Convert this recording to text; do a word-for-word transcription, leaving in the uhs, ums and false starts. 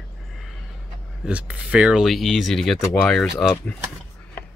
It's fairly easy to get the wires up.